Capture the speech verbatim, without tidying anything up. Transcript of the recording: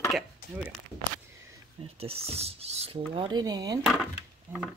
Okay, here we go. I have to slot it in and